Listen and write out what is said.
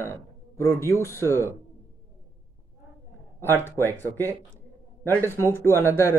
produce earthquakes. Okay, now let us move to another